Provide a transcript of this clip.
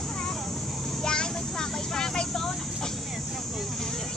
យាយមិនស្លា3 3កូន។